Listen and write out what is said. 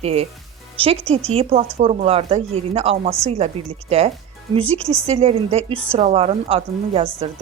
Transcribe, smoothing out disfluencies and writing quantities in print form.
Çek Tetiği platformlarda yerini almasıyla birlikte müzik listelerinde üst sıraların adını yazdırdı.